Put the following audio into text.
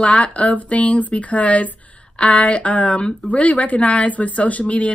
Lot of things because I really recognize with social media.